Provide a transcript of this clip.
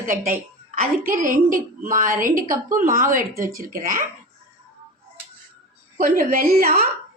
கொழுக்கட்டை. அதுக்கு 2 கப்பு மாவு எடுத்து வச்சுருக்கிறேன். கொஞ்சம் வெல்லம்.